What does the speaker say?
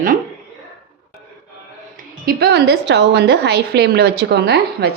இப்போ வந்து ஸ்டவ் வந்து ஹை ஃப்ளேமில் வச்சுக்கோங்க.